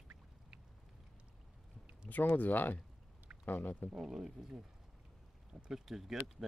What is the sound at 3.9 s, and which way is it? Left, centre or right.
Speech, centre.